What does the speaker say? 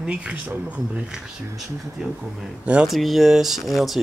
Niek gisteren ook nog een bericht gestuurd. Misschien gaat hij ook al mee. Nee, had hij.